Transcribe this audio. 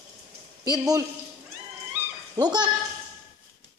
Питбуль. Ну-ка.